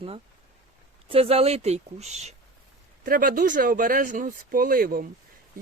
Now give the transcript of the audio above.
Це залитий кущ. Треба дуже обережно з поливом.